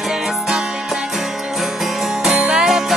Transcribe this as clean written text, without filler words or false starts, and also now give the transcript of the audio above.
There is nothing I can do.